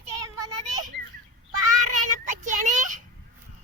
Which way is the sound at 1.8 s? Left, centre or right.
Right.